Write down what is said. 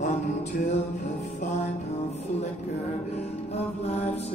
Until the final flicker of life's.